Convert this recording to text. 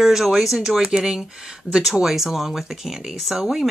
Always enjoy getting the toys along with the candy. So we